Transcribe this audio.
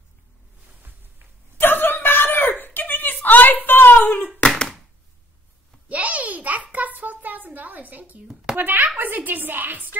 Doesn't matter! Give me this iPhone! Yay! That cost $12,000. Thank you. Well, that was a disaster.